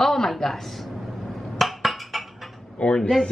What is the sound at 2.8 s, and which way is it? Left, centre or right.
Speech, left.